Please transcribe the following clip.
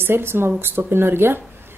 Selv, som har vokst opp i Norge.